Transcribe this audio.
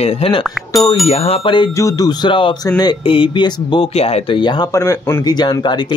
है ना। तो यहाँ पर जो दूसरा ऑप्शन है ABS वो क्या है, तो यहाँ पर मैं उनकी जानकारी के